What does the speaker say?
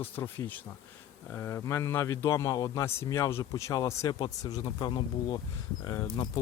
Катастрофічна. У мене навіть вдома одна сім'я вже почала сипатися, вже, напевно, було.